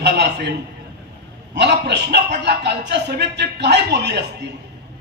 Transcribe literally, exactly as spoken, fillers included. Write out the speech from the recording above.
झाला असेल. मला प्रश्न पडला, कालच्या सभेत ते काय बोलले असतील?